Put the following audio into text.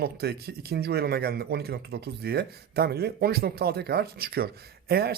10.2, ikinci uyarılma geldiğinde 12.9 diye devam ediyor. 13.6'ya kadar çıkıyor. Eğer